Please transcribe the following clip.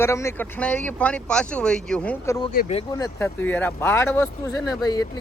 ગરમની કઠણાઈ આવી ગઈ, પાણી પાછું વહી ગયું. હું કરવું કે ભેગું નથી થતું યાર. આ બાળ વસ્તુ છે ને ભાઈ, એટલી.